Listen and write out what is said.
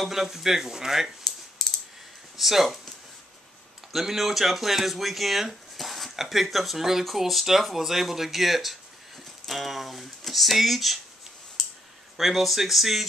Open up the bigger one, alright? So, let me know what y'all plan this weekend. I picked up some really cool stuff. I was able to get Siege, Rainbow Six Siege.